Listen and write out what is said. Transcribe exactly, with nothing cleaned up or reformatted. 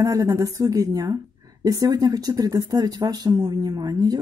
Канале «На досуге дня». Я сегодня хочу предоставить вашему вниманию.